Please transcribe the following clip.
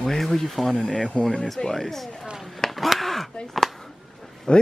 Where would you find an air horn in this place? I think